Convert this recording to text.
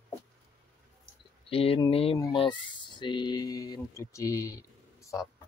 Ini mesin cuci satu.